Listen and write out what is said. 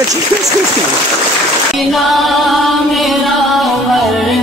Cinque escursioni.